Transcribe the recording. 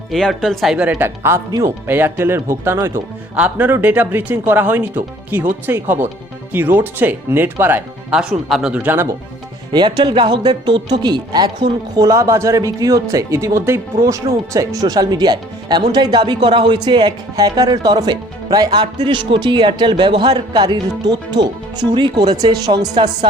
Airtel cyber attack. আপনিও এয়ারটেলের ভোক্তা নয় তো? আপনারও ডেটা ব্রিচিং করা হয়নি তো? কি হচ্ছে এই খবর, কি রটছে নেট পাড়ায়, আসুন আপনাদের জানাবো। এয়ারটেল গ্রাহকদের তথ্য কি এখন খোলা বাজারে বিক্রি হচ্ছে? ইতিমধ্যেই প্রশ্ন উঠছে সোশ্যাল মিডিয়ায়। এমনটাই দাবি করা হয়েছে এক হ্যাকারের তরফে। প্রায় 38 কোটি এয়ারটেল ব্যবহারকারীর তথ্য চুরি করেছে সংস্থা।